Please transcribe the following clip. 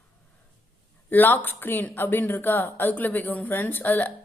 Lock screen அப்படின்னு இருக்கா, அதுக்குள்ளே போய்க்கோங்க ஃப்ரெண்ட்ஸ். அதில்